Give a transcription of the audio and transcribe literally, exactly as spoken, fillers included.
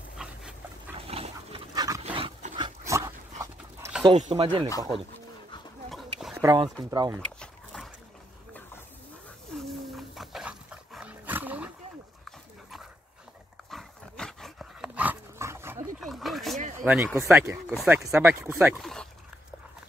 Соус самодельный, походу. С прованскими травами. Лани, кусаки, кусаки, собаки, кусаки.